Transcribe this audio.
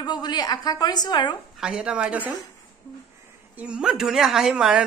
বুলি আশা কৰিছো আৰু। হাঁহি এটা মাৰি দিয়কচোন। ইমান ধুনীয়া হাঁহি মাৰে।